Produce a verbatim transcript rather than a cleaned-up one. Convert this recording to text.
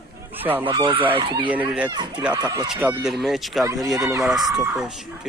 Şu anda Bozdoğa ekibi yeni bir etkili atakla çıkabilir mi? Çıkabilir. yedi numarası topu.